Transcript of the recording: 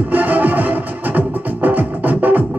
(no speech)